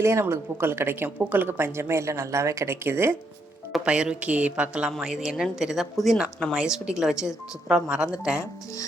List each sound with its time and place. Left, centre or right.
0.0 s speech: right
3.8 s a woman's voice: centre